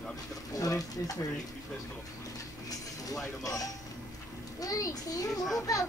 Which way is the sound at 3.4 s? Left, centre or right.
Left.